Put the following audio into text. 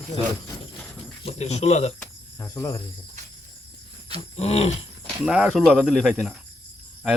32, 16,000। হ্যাঁ, 16,000 হয়েছে। না, 16,000 দিলে পাইতে না।